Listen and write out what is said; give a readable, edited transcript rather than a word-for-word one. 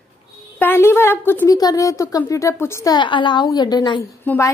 पहली बार आप कुछ भी कर रहे हो तो कंप्यूटर पूछता है अलाउ या डिनाई। मोबाइल।